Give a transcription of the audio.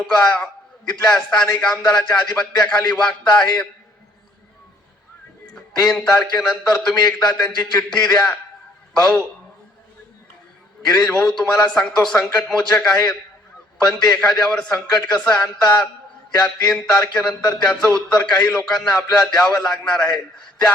लोक इथल्या स्थानिक आमदाराच्या आधिपत्याखाली वागता आहेत. 3 तारखेनंतर तुम्ही एकदा त्यांची चिठ्ठी द्या. भाऊ गिरीश भाऊ, तुम्हाला सांगतो, संकटमोचक आहेत, पण ते एखाद्यावर संकट कसं आणतात, या 3 तारखेनंतर त्याचं उत्तर काही लोकांना आपल्याला द्यावं लागणार आहे. त्या.